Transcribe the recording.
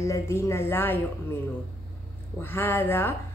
الذين لا يؤمنون. وهذا.